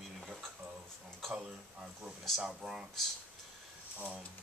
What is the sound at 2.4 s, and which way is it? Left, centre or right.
Speech, centre.